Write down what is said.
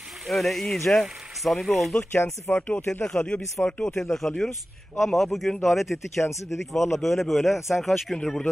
Öyle iyice samimi olduk. Kendisi farklı otelde kalıyor. Biz farklı otelde kalıyoruz. Ama bugün davet etti kendisi. Dedik valla böyle böyle. Sen kaç gündür burada?